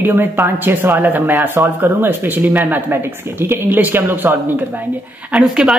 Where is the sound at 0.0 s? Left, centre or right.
Right.